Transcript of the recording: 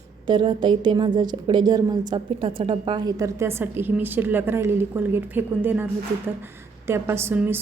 तर आता इथे माझ्याकडे जर्मलचा पिठाचा डब्बा आहे, तर त्यासाठी ही मी शिल्लक राहिलेली कोलगेट फेकून देणार होती, तर त्यापासून मी.